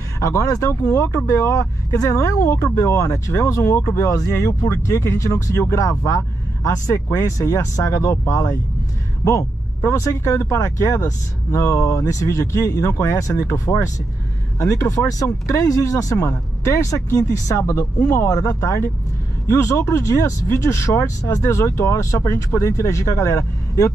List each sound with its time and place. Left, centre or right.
0.2 s speech: left
16.2 s speech: left
18.3 s speech: left